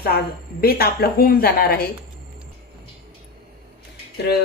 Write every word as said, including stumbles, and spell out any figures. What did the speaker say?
आज बेत आपला होऊन जाणार आहे. तर.